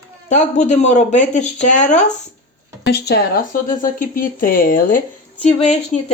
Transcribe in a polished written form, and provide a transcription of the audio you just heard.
Так будемо робити ще раз. Ми ще раз сюди закип'ятили ці вишні.